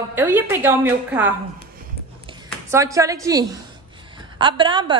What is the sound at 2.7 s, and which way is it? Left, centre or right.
A woman's voice, centre.